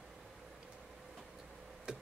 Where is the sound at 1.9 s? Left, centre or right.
Centre.